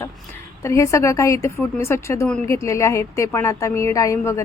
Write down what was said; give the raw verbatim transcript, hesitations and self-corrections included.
तर हे सगळं काही इथे फ्रूट मी स्वच्छ धुवून घेतलेले आहेत, ते पण आता मी डाळिंब वगैरे.